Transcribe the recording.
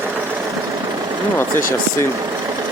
Ну, а це зараз син.